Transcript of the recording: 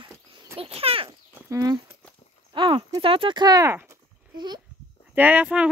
你看。嗯。哦，你找到这颗。等下要放。